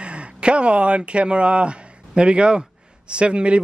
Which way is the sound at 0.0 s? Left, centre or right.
Right.